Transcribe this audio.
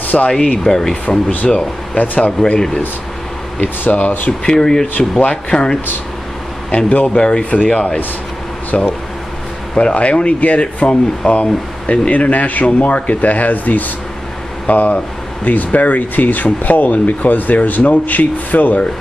Acai berry from Brazil. That's how great it is. It's superior to black currants and bilberry for the eyes. So, but I only get it from an international market that has these berry teas from Poland, because there is no cheap filler.